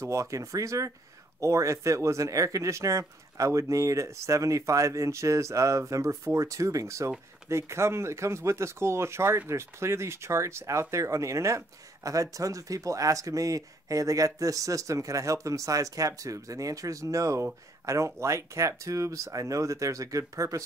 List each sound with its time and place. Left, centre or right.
0.0 s speech: right